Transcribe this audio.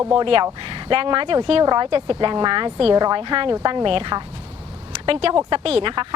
โบเดี่ยว แรงม้าจะอยู่ที่ 170 แรงม้า 405 นิวตันเมตรค่ะ เป็นเกียร์ 6 สปีดนะคะ